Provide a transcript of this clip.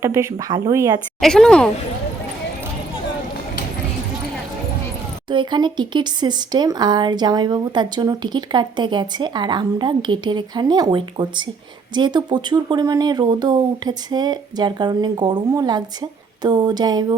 বেশ ভালোই আছে। এই শোনো। তো এখানে টিকিট সিস্টেম, আর জামাইবাবু তার জন্য টিকিট কাটতে গেছে, আর আমরা গেটের এখানে ওয়েট করছি। যেহেতু প্রচুর পরিমাণে রোদও উঠেছে, যার কারণে গরমও লাগছে। তো জামাইবাবু।